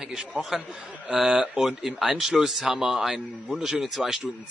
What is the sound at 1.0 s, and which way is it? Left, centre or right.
Speech, right.